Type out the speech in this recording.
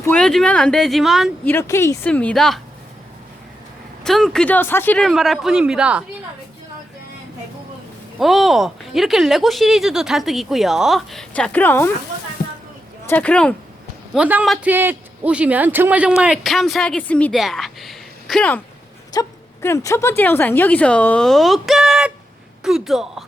보여주면 안 되지만 이렇게 있습니다. 전 그저 사실을 말할 뿐입니다. 수리나 맥주 나올 때는 대부분 오, 이렇게 레고 시리즈도 잔뜩 있고요. 자, 그럼 원당마트에 오시면 정말 정말 감사하겠습니다. 그럼 첫 번째 영상 여기서 끝! 구독.